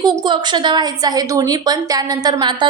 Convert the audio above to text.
कुंकू अक्षदा व्हायचं आहे दोन्ही पण. त्यानंतर माता.